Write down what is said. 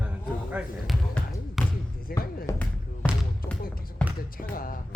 아니, 내 생각에는 그 뭐 조금 계속 이제 차가.